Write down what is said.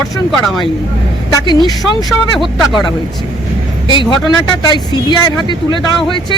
ধর্ষণ করা হয়নি, তাকে নৃশংসভাবে হত্যা করা হয়েছে। এই ঘটনাটা তাই সিবিআইয়ের হাতে তুলে দেওয়া হয়েছে।